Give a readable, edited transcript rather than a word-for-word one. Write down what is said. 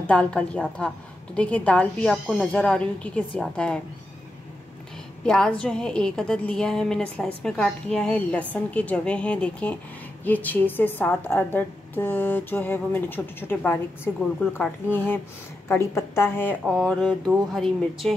दाल का लिया था। तो देखिए दाल भी आपको नज़र आ रही होगी कि ज़्यादा है। प्याज जो है एक अदद लिया है मैंने, स्लाइस में काट लिया है। लहसुन के जवे हैं, देखें ये 6 से 7 अदद जो है वो मैंने छोटे छोटे बारीक से गोल गोल काट लिए हैं। कड़ी पत्ता है और 2 हरी मिर्चें।